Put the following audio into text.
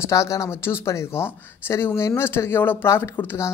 ஸ்டாக்காக நம்ம சூஸ் பண்ணியிருக்கோம். சரி, உங்கள் இன்வெஸ்டருக்கு எவ்வளோ ப்ராஃபிட் கொடுத்துருக்காங்க.